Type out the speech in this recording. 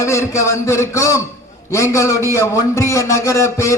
வரவேற்க வந்திருக்கும் எங்களுடைய ஒன்றிய நகர.